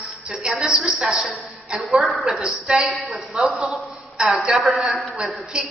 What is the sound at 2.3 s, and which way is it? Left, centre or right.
A woman's voice, centre.